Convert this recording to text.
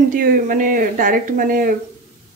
ଏମିତି ମାନେ ଡାଇରେକ୍ଟ ମାନେ।